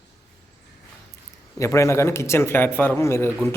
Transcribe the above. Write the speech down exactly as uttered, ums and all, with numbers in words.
ఎప్పుడైనా కానీ kitchen platform మీరు గుంటూరు.